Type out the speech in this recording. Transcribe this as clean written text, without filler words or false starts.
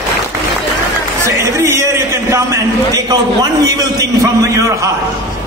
So every year you can come and take out one evil thing from your heart.